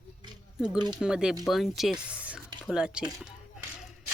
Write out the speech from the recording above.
ग्रुपमध्ये बंचेस फुलाचे.